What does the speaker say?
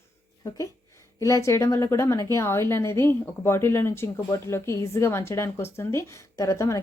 Okay, ఇలా చేయడం వల్ల కూడా మనకి ఆయిల్ అనేది ఒక బాటిల్లో నుంచి ఇంకో బాటిల్లోకి ఈజీగా వంచడానికి వస్తుంది. తర్వాత మనకి.